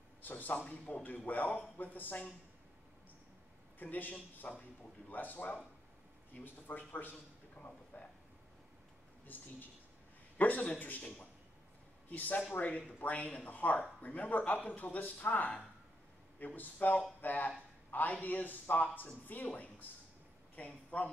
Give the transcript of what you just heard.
So some people do well with the same condition, some people do less well. He was the first person to come up with that, his teachings. Here's an interesting one. He separated the brain and the heart. Remember, up until this time, it was felt that ideas, thoughts, and feelings came from